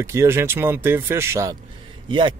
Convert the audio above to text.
Aqui a gente manteve fechado. E aqui